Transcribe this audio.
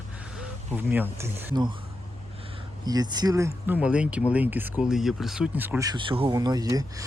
Вм'ятин. Ну, є ціле, ну, маленькі-маленькі сколи є присутні, скоріше всього, воно є.